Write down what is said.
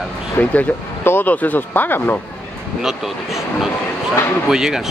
28. ¿Todos esos pagan, no? No todos, no todos. Algunos pues llegan.